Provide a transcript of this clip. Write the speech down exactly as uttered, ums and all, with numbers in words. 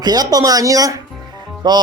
โอเคครับประมาณนี้นะ ก็